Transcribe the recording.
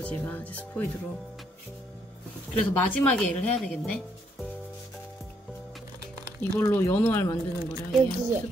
제가 이제 스포이드로. 그래서 마지막에 얘를 해야 되겠네. 이걸로 연어알 만드는 거래. 여기에.